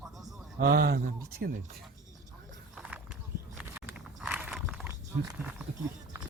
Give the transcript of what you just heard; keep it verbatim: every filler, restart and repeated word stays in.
아, 나 미치겠네, 진짜.